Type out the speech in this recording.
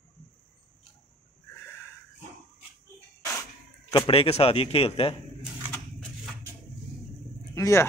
कपड़े के साथ ये खेलता है। लिया।